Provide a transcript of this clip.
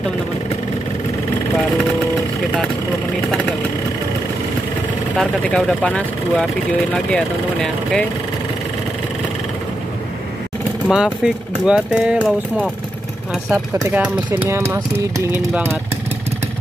Teman-teman. Baru sekitar 10 menitan kali. Ntar ketika udah panas gua videoin lagi ya teman-teman ya. Oke. Mavic 2T low smoke, asap ketika mesinnya masih dingin banget.